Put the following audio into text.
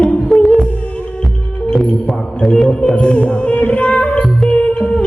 ผู้หญิง มีฟังในรถกันหรือยัง รักจริง